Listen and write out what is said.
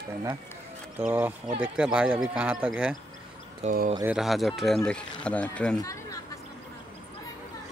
Train है। तो वो देखते हैं भाई अभी कहाँ तक है। तो ये रहा जो ट्रेन, देखिए आ रहा है ट्रेन।